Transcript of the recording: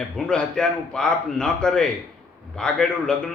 ભૂંડ હત્યાનું પાપ ન કરે, ભાગેડું લગ્ન.